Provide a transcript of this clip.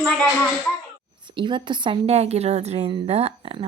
ಮಾಡೋಣ ಅಂತ. ಇವತ್ತು ಸಂಡೇ ಆಗಿರೋದ್ರಿಂದ.